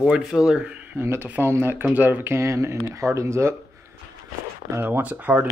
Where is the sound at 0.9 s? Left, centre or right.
Right.